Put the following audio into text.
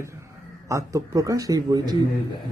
আত্মপ্রকাশ এই বইটি।